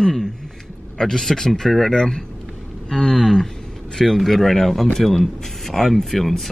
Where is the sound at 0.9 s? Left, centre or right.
Centre.